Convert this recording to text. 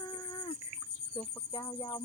ก ถั่วฝักยาวยาว